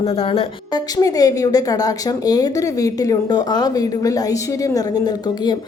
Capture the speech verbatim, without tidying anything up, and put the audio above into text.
ാണ്. ലക്ഷ്മി ദേവിയുടെ കടാക്ഷം ഏതൊരു വീട്ടിലുണ്ടോ ആ വീടുകളിൽ ഐശ്വര്യം നിറഞ്ഞു നിൽക്കുകയും.